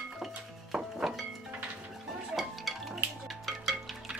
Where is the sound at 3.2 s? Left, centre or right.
Centre.